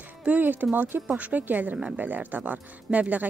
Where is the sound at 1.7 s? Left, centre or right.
Centre.